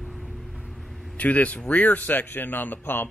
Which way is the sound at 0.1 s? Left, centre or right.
Centre.